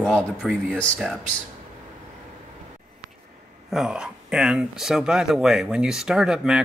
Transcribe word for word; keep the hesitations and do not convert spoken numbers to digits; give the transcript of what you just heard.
All the previous steps. Oh, and so by the way, when you start up